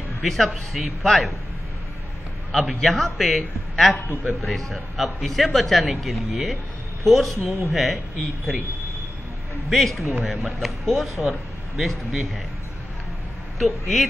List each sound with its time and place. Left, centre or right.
0.2 s a man's voice: centre
2.5 s a man's voice: centre
9.7 s a man's voice: centre
13.6 s a man's voice: centre